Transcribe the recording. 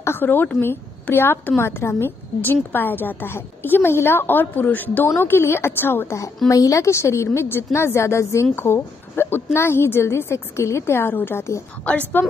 अखरोट में पर्याप्त मात्रा में जिंक पाया जाता है। ये महिला और पुरुष दोनों के लिए अच्छा होता है। महिला के शरीर में जितना ज्यादा जिंक हो वह उतना ही जल्दी सेक्स के लिए तैयार हो जाती है और स्पर्म।